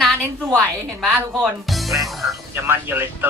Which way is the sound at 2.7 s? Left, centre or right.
Right.